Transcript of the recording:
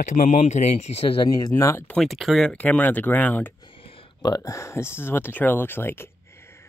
To my mom today, and she says I need to not point the camera at the ground, but this is what the trail looks like.